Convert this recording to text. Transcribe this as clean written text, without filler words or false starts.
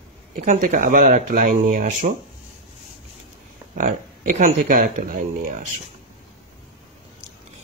এখান থেকে আবার আর একটা লাইন নিয়ে আসো, আর এখান থেকে আর একটা লাইন নিয়ে আসো।